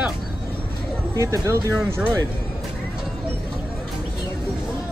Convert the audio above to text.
You have to build your own droid.